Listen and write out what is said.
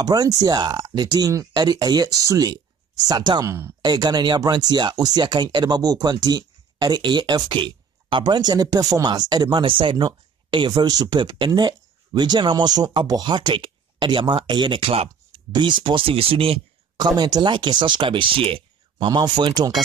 Aberanteɛ a ne din de ɛyɛ Sule Saddam ɛyɛ Ghana ni aberanteɛ a osi akan de ma bɔɔl kwantin de ɛyɛ FK. Aberanteɛ ne performance de ma ne side no ɛyɛ very superb. Ɛnnɛ wegyina nam so abɔ hat-trick de ama ɛyɛ ne club. B Sports TV so nie. Comment, like, subscribe, share. Mamanfoɔ nto nka.